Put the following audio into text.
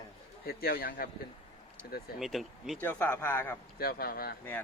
เฮ็ดเจียวหยังครับ เป็นตาแซ่บ มีตึงมี เจียวฟ้าผ่าครับ เจียวฟ้าผ่า แม่น